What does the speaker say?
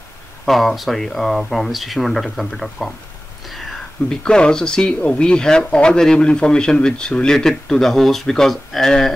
From station1.example.com. Because see, we have all variable information which related to the host, because